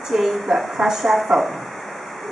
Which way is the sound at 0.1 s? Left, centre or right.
Centre.